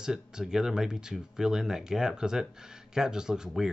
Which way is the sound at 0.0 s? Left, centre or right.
Centre.